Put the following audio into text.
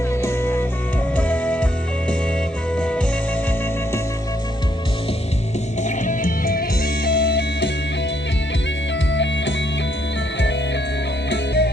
(no speech)